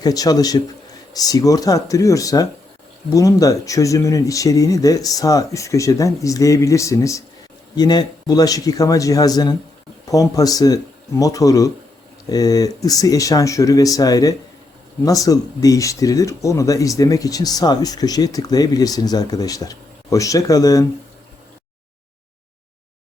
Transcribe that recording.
Çalışıp sigorta attırıyorsa bunun da çözümünün içeriğini de sağ üst köşeden izleyebilirsiniz. Yine bulaşık yıkama cihazının pompası, motoru, ısı eşanjörü vesaire nasıl değiştirilir onu da izlemek için sağ üst köşeye tıklayabilirsiniz arkadaşlar. Hoşça kalın.